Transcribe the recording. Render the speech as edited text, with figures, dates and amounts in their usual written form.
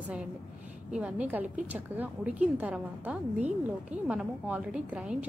వేసేయండి. ఇవన్నీ కలిపి చక్కగా ఉడికిన తర్వాత దీనిలోకి మనము ఆల్రెడీ గ్రైండ్